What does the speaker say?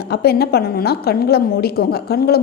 அப்போ என்ன பண்ணணும்னா கண்களை மூடிக்கோங்க. கண்களை